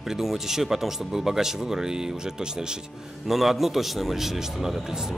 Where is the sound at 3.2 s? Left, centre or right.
Centre.